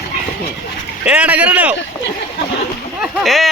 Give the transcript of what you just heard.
এ এটা করে নাও। এ।